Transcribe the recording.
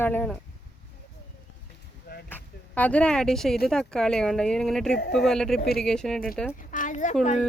തക്കാളിയാണ് അത് റാഡിഷ്, ഇത് തക്കാളിയാണ്. കണ്ടോ, ഇങ്ങനെ ഡ്രിപ്പ് പോലെ ഡ്രിപ്പ് ഇറിഗേഷൻ ഇട്ടിട്ട് ഫുൾ.